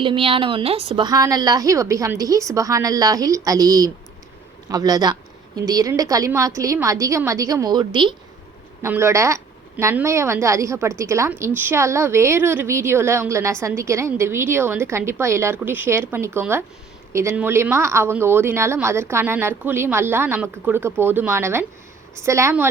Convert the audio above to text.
எளிமையான ஒன்று, சுபஹானல்லாஹி வபிஹம்திஹி சுபஹானல்லாஹில் அலீம், அவ்வளோதான். இந்த இரண்டு கலிமாக்களையும் அதிகம் அதிகம் ஓதி நம்மளோட நன்மையை வந்து அதிகப்படுத்திக்கலாம். இன்ஷா அல்லாஹ் வேறொரு வீடியோவில் உங்களை நான் சந்திக்கிறேன். இந்த வீடியோ வந்து கண்டிப்பாக எல்லாருக்கூடயும் ஷேர் பண்ணிக்கோங்க. இதன் மூலிமா அவங்க ஓதினாலும் அதற்கான நற்கூலியும் அல்லாஹ் நமக்கு கொடுக்க போதுமானவன். அஸ்ஸலாமு.